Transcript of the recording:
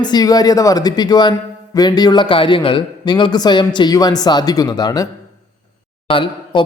സ്വീകാര്യത വർദ്ധിപ്പിക്കുവാൻ വേണ്ടിയുള്ള കാര്യങ്ങൾ നിങ്ങൾക്ക് സ്വയം ചെയ്യുവാൻ സാധിക്കുന്നതാണ്. എന്നാൽ.